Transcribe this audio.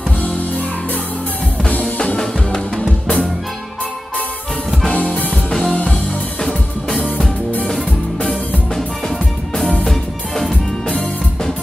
(no speech)